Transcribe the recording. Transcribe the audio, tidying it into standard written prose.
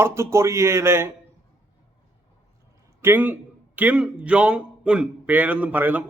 North കൊറിയയിലെ Kim Jong Un പേരെന്നും പറയുന്ന.